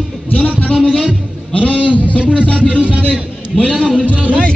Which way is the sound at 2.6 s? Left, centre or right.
Right.